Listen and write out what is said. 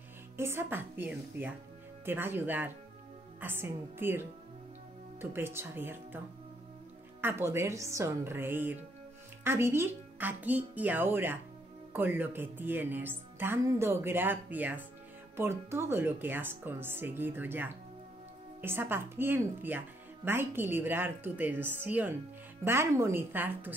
Esa paciencia te va a ayudar a sentir tu pecho abierto, a poder sonreír, a vivir aquí y ahora con lo que tienes, dando gracias por todo lo que has conseguido ya. Esa paciencia va a equilibrar tu tensión, va a armonizar tu